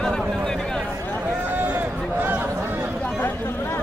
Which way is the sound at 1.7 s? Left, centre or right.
Right.